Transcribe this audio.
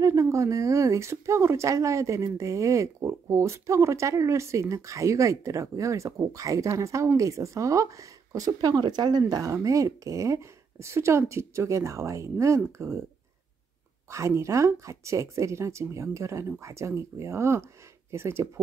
자르는 거는 수평으로 잘라야 되는데 그 수평으로 자를 수 있는 가위가 있더라고요. 그래서 그 가위도 하나 사온 게 있어서 그 수평으로 자른 다음에 이렇게 수전 뒤쪽에 나와 있는 그 관이랑 같이 엑셀이랑 지금 연결하는 과정이고요. 그래서 이제.